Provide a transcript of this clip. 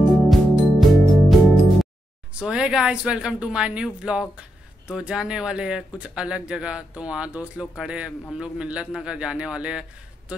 So hey guys, welcome to my new vlog. तो जाने वाले हैं कुछ अलग जगह, तो वहाँ दोस्त लोग खड़े हैं, हम लोग मिल्लत नगर जाने वाले हैं। तो।